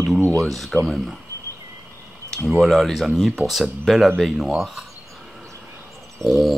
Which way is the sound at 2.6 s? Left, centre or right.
Centre.